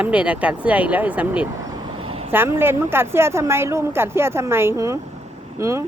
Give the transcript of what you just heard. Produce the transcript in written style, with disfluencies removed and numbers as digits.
ำเร็จอะกัดเสื้ออีกแล้วไอ้สำเร็จ สำเร็จมึงกัดเสื้อทำไมลูกมึงกัดเสื้อทำไมหือ หือ